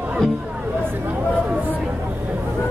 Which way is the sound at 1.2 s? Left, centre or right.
Right.